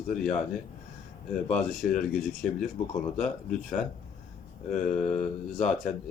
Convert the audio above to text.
Yani bazı şeyler gecikebilir. Bu konuda lütfen zaten.